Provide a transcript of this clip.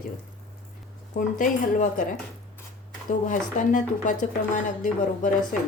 कोणताही हलवा करा, तो भाजताना तुपाचं प्रमाण अगदी बरोबर असेल.